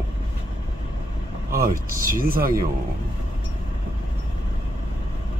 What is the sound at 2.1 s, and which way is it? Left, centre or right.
Speech, right.